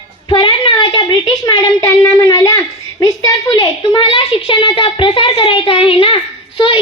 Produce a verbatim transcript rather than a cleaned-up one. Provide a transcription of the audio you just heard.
फरार नावाच्या British madam त्यांना म्हणाल्या, "मिस्टर फुले, तुम्हाला शिक्षणाचा प्रसार करायचा आहे ना? सो.